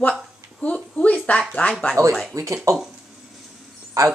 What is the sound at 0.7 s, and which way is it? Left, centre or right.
A woman's voice, left.